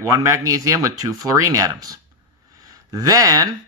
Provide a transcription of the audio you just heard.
One magnesium with two fluorine atoms. Then